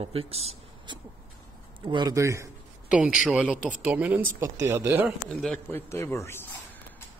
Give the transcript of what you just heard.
Tropics, where they don't show a lot of dominance, but they are there and they are quite diverse.